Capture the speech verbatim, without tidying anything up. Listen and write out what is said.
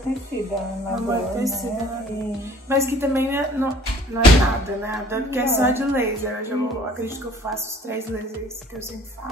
Amortecida na Amortecida, né? E... Mas que também é, não, não é nada, né? Porque é só de laser. Hoje eu acredito que eu faço os três lasers que eu sempre faço.